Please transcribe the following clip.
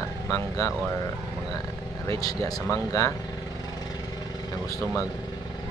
Mangga or mga rich diya sa mangga na gusto mag.